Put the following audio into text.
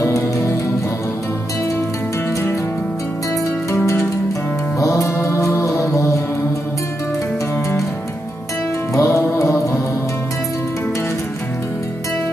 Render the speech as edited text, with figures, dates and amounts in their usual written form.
Мама.